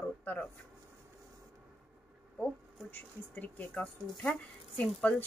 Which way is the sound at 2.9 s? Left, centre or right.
Left.